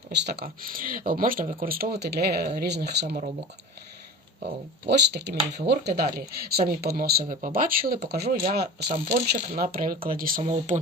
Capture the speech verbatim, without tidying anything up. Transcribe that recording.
Ось така. Можна використовувати для різних саморобок. Ось такі мініфігурки. Далі самі подноси ви побачили. Покажу я сам пончик на прикладі самого пончика.